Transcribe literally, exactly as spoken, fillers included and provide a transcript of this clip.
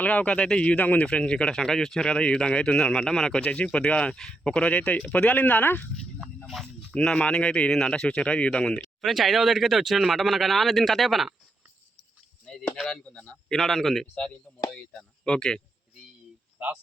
నాలుగవ కథ అయితే ఈ విధంగా ఉంది ఫ్రెండ్స్. ఇక్కడ శంక చూస్తున్నారు కదా, ఈ విధంగా అయితే ఉంది అనమాట. మనకు వచ్చేసి పొద్దుగా ఒక రోజు అయితే పొద్దుగాలిందానా? నిన్న మార్నింగ్ అయితే ఈనిందంట. చూసినారు కదా, ఈ విధంగా ఉంది ఫ్రెండ్స్. ఐదవ దగ్గరికి అయితే వచ్చిందనమాట మనకు. నాన్న, దీని కథ చెప్పనా? ఇది వినడానికి ఉందన్న. వినడానికి ఉంది. ఈసారి ఇంట్లో మూడో ఈత అన్న. ఓకే. ఇది క్రాస్.